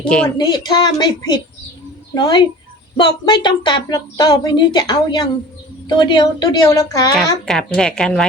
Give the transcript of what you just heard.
เก่ง งวดนี้ถ้าไม่ผิด น้อย บอกไม่ต้องกลับหรอกต่อไปนี้จะเอาอย่างตัวเดียวตัวเดียวแล้วครับ กลับแลกกันไว้